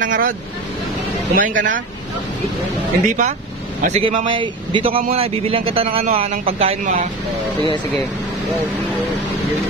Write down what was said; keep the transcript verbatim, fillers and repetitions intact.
Na nga, Rod? Kumain ka na? Hindi pa? Ah, sige, mamaya, dito ka muna, bibilihan kita ng ano ha, ng pagkain mo ha. Sige, sige.